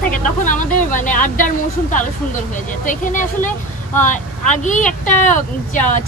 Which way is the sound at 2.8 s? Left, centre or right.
Left.